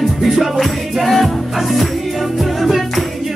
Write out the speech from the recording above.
Troublemaker. I see I'm good.